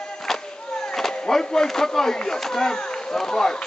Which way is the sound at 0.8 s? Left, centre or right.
Centre.